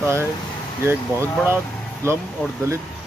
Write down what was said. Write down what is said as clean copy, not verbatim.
है। ये एक बहुत बड़ा स्लम और दलित।